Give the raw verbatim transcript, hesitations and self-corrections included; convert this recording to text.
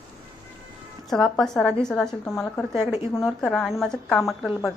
सगळा पसारा दिसत असेल तुम्हाला, खरं त्याकडे इग्नोर करा आणि माझं कामाकडे बघा.